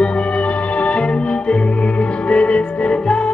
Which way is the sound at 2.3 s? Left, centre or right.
Left.